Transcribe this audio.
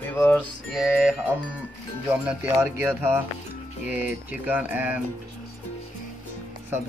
Viewers, ये हम जो हमने तैयार किया था ये चिकन एंड।